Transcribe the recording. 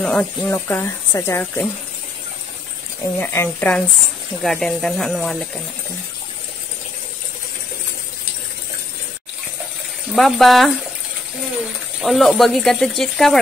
ᱱᱚᱜᱼᱚ ᱱᱚᱝᱠᱟ ᱥᱟᱡᱟᱣ ᱠᱟᱜ ᱟᱹᱧ᱾ ᱤᱧᱟᱹᱜ ᱮᱱᱴᱨᱟᱱᱥ ᱜᱟᱨᱰᱮᱱ ᱫᱚ ᱱᱟᱦᱟᱜ ᱱᱚᱣᱟ ᱞᱮᱠᱟᱱᱟᱜ ᱠᱟᱱᱟ᱾ ᱵᱟᱵᱟ, ᱚᱞᱚᱜ ᱵᱟᱹᱜᱤ ᱠᱟᱛᱮ ᱪᱮᱫ ᱠᱟ?